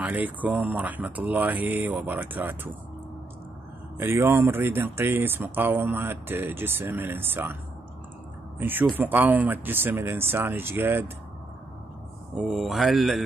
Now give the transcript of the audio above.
عليكم ورحمة الله وبركاته. اليوم نريد نقيس مقاومة جسم الإنسان، نشوف مقاومة جسم الإنسان إيش قد، وهل.